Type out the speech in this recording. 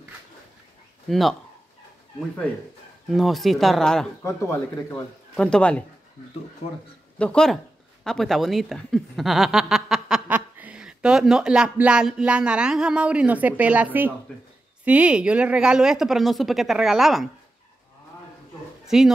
No. Muy fea. No, sí está rara. ¿Cuánto vale? ¿Cree que vale? ¿Cuánto vale? 2 coras. ¿2 coras? Ah, pues está bonita. Todo, no, la naranja, Mauri, no se pela así. Sí, yo le regalo esto, pero no supe que te regalaban. Sí, no.